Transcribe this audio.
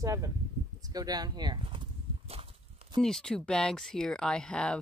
7. Let's go down here. In these two bags here, I have